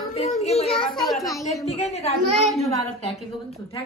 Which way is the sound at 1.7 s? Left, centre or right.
Left.